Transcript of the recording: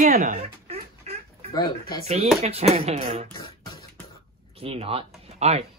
Anna. Bro, test me. Pikachu. Can you not? Alright.